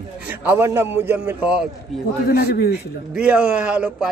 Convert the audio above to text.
আমার নাম মুজাম্মেল হক। কতদিন আগে বিয়ে হয়েছিল? বিয়ে হয়ে হলো।